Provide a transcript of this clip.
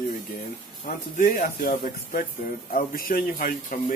Again, and today, as you have expected, I'll be showing you how you can make.